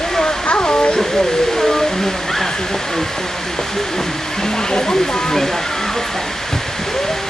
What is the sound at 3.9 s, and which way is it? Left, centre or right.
Speech, centre.